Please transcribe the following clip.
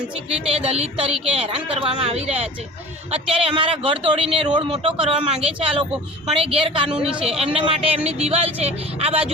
માનસિક રીતે દલિત તરીકે હેરાન કરવામાં આવી રહ્યા છે. અત્યારે અમારા ઘર તોડીને રોડ મોટો કરવા માંગે છે આ લોકો, પણ એ ગેરકાનૂની છે. એમના માટે એમની દિવાલ છે આ બાજુ.